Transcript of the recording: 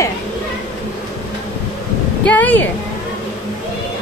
क्या है ये?